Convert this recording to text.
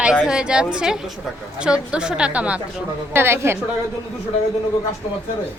Price হয়ে যাচ্ছে 1400 টাকা। 1400 টাকা মাত্র। এটা দেখেন। 100 টাকার জন্য, 200 টাকার জন্য কাস্টমার ছেড়ে।